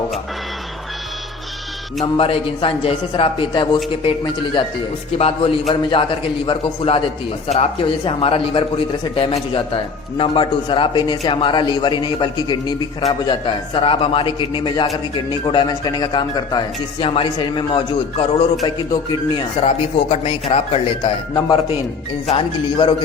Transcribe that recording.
होगा। नंबर 1, इंसान जैसे शराब पीता है वो उसके पेट में चली जाती है, उसके बाद वो लीवर में जाकर के लीवर को फुला देती है। शराब की वजह से हमारा लीवर पूरी तरह से डैमेज हो जाता है। नंबर 2, शराब पीने से हमारा लीवर ही नहीं बल्कि किडनी भी खराब हो जाता है। शराब हमारी किडनी में जाकर के किडनी को डैमेज करने का काम करता है, जिससे हमारे शरीर में मौजूद करोड़ों रुपए की दो किडनियां शराबी फोकट में ही खराब कर लेता है। नंबर 3, इंसान की लीवर और